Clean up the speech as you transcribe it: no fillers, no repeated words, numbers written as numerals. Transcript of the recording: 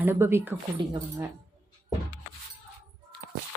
அனுபவிக்கக்கூடியவங்க.